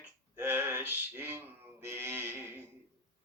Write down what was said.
De şimdi.